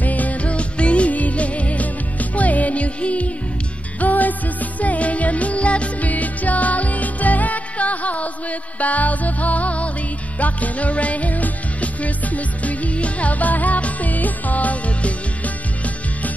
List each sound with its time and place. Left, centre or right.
0.0 s music: left
4.0 s music: left